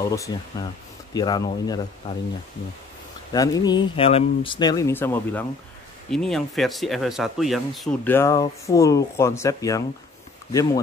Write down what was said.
Nah, Tyranno ini ada taringnya. Dan ini helm Snail ini saya mau bilang, ini yang versi FF1 yang sudah full konsep, yang dia.